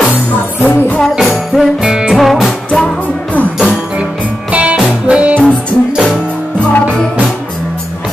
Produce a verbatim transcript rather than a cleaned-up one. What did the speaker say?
My city has been torn down, reduced to parking.